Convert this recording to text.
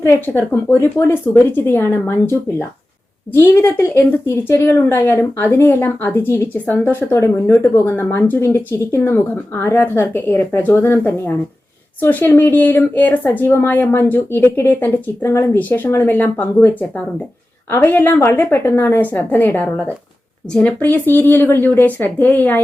പ്രേക്ഷകർക്കും ഒരുപോലെ സുപരിചിതയാണ് മഞ്ജു പിള്ള. ജീവിതത്തിൽ എന്ത് തിരിച്ചടികളുണ്ടായാലും അതിനെയെല്ലാം അതിജീവിച്ച് സന്തോഷത്തോടെ മുന്നോട്ടു പോകുന്ന മഞ്ജുവിന്റെ ചിരിക്കുന്ന മുഖം ആരാധകർക്ക് ഏറെ പ്രചോദനം തന്നെയാണ്. സോഷ്യൽ മീഡിയയിലും ഏറെ സജീവമായ മഞ്ജു ഇടയ്ക്കിടെ തന്റെ ചിത്രങ്ങളും വിശേഷങ്ങളുമെല്ലാം പങ്കുവച്ചെത്താറുണ്ട്. അവയെല്ലാം വളരെ പെട്ടെന്നാണ് ശ്രദ്ധ നേടാറുള്ളത്. ജനപ്രിയ സീരിയലുകളിലൂടെ ശ്രദ്ധേയയായ.